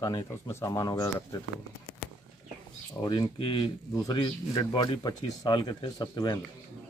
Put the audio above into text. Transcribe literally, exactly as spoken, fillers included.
नहीं था, उसमें सामान वगैरह रखते थे वो। और इनकी दूसरी डेड बॉडी पच्चीस साल के थे सत्यवेंद्र।